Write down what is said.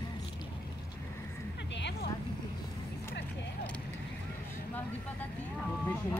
Ma devo? Ma di patatina.